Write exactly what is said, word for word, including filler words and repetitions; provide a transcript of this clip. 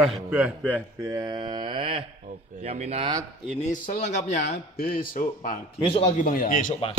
Beh, beh, beh. Oke. Yang minat ini selengkapnya besok pagi. Besok pagi, Bang, ya. Besok pagi.